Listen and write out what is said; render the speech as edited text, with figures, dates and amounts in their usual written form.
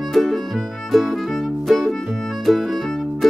(no speech)